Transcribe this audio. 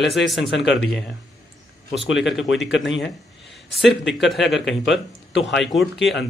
से सैंक्शन कर दिए हैं, उसको लेकर के कोई दिक्कत नहीं है। सिर्फ दिक्कत है अगर कहीं पर तो हाईकोर्ट के अंदर।